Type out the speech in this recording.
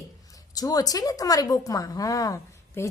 જુઓ, છે ને તમારી બુકમાં? હા.